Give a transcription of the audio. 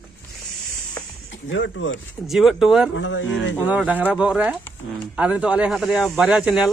ᱡᱤᱣᱮᱫ ᱴᱩᱣᱟᱹᱨ᱾ ᱡᱤᱣᱮᱫ ᱴᱩᱣᱟᱹᱨ, ᱚᱱᱟ ᱫᱚ ᱰᱟᱝᱨᱟ ᱵᱚᱦᱚᱜ ᱨᱮ᱾ ᱟᱨ ᱱᱤᱛᱚᱜ ᱟᱞᱮ ᱦᱮᱱᱟᱜ ᱛᱟᱞᱮᱭᱟ ᱵᱟᱨᱭᱟ ᱪᱮᱱᱮᱞ᱾